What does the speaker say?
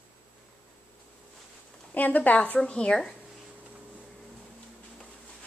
And the bathroom here.